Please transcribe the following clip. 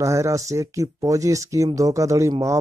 नाहिरा शेख की पॉजी स्कीम धोखाधड़ी।